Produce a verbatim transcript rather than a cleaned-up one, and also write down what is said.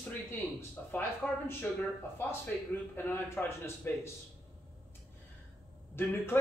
Three things: a five carbon sugar, a phosphate group, and a nitrogenous base. The nucleic